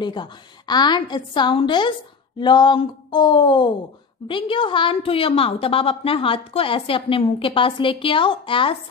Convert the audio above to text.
And its sound is long O. Bring your hand to your mouth. अब आप अपने हाथ को ऐसे अपने मुंह के पास लेके आओ। As